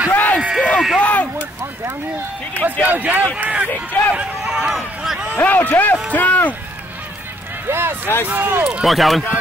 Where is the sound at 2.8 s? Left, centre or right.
Right.